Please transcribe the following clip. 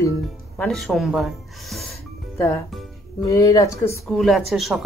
দিন, মানে সোমবার। তা মেয়ের আজকে স্কুল আছে সকাল।